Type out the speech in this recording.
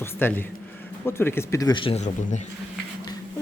В стелі. Отвір якесь підвищення зроблений.